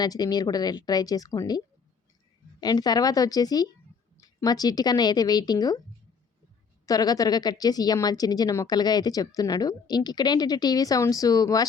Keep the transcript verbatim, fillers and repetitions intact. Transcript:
నచ్చితే మీరు కూడా ట్రై చేసుకోండి. అండ్ తర్వాత వచ్చేసి మా చిట్టి కన్నా అయితే వెయిటింగ్, త్వరగా త్వరగా కట్ చేసి ఇయ్యమ్మ చిన్న చిన్న ముక్కలుగా అయితే చెప్తున్నాడు. ఇంక ఇక్కడ ఏంటంటే TV sounds, wash.